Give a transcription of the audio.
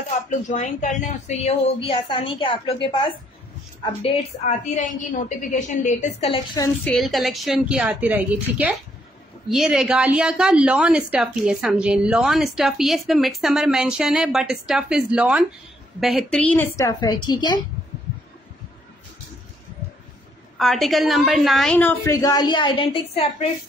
तो आप लोग ज्वाइन कर लें, उससे ये होगी आसानी कि आप लोग के पास अपडेट्स आती रहेंगी, notification latest collection sale collection की आती रहेगी, ठीक है। ये रेगालिया का लॉन स्टफ ही है, समझें लॉन स्टफ ही है, इस पे mid summer mention है, but stuff is lawn, बेहतरीन स्टफ है, ठीक है। Article number 9 of Regalia, identical separate।